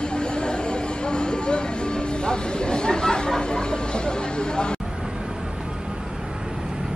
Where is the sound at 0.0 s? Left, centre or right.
Left.